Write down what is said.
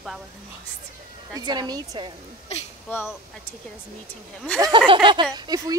Bawa the most. You're gonna meet him. Well, I take it as meeting him. If we